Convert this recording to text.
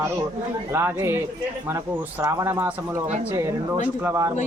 అలాగే మనకు శ్రావణ మాసములో వచ్చే రెండో శుక్రవారం.